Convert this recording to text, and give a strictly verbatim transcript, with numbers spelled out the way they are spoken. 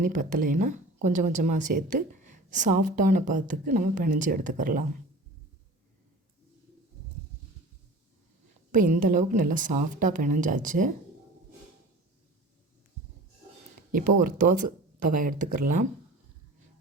பத்தலைன்னா கொஞ்சம் கொஞ்சமாக சேர்த்து சாஃப்டான பதத்துக்கு நம்ம பிணைஞ்சு எடுத்துக்கிறலாம். இப்போ இந்த அளவுக்கு நல்லா சாஃப்டாக பிணைஞ்சாச்சு. இப்போ ஒரு தோசை தவா எடுத்துக்கிறலாம்.